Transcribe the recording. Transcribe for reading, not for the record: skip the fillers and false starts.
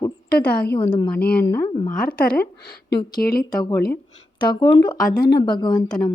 ಪುಟ್ಟದಾಗಿ ಒಂದು ಮನೆಯನ್ನು ಮಾರ್ತಾರೆ, ನೀವು ಕೇಳಿ ತಗೊಳ್ಳಿ. ತಗೊಂಡು ಅದನ್ನು ಭಗವಂತನ.